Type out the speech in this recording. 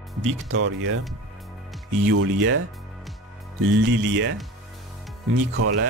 Wiktorię, Julię, Lilię, Nikolę.